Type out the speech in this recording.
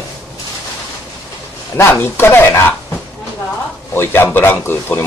なあ、3日だよな。何が？おいちゃんブランク取り。